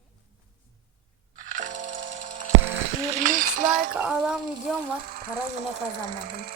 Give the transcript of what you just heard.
23 like alan videom var. Para yine kazanmadım.